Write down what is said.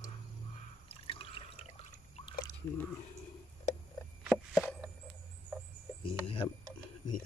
นี่ครับ นี่